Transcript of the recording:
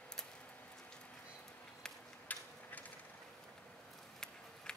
(no speech)